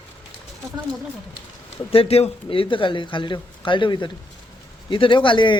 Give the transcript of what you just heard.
ते ठेव इथं खाली, खाली ठेव, खाली ठेव, इथं ठेव, इथं ठेव खाली.